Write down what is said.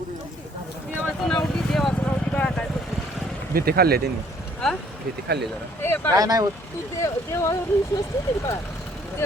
देवाचं नाव की, देवाचं नाव की बाळा, काय होतं? भीती खाल्ली त्यांनी. हा? भीती खाल्ली जरा. ए बाळा, काय नाही होत. तू देवावर विश्वास ठेवते का बाळा?